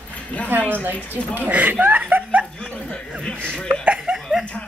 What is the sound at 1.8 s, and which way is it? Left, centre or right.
Laughter, right.